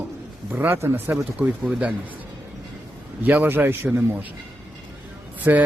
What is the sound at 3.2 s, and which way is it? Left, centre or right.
Speech, right.